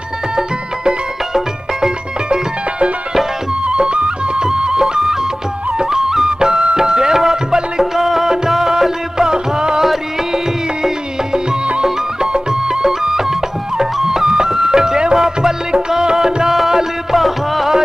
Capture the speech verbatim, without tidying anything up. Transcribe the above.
देवा पलकां नाल बहारी, देवा पलकां नाल बहारी।